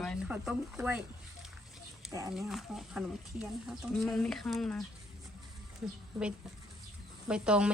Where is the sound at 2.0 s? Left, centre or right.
Centre.